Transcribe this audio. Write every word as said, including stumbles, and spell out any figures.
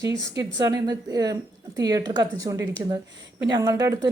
കിഡ്സാണ് ഇന്ന് തിയേറ്റർ കത്തിച്ചുകൊണ്ടിരിക്കുന്നത്. ഇപ്പം ഞങ്ങളുടെ അടുത്ത്.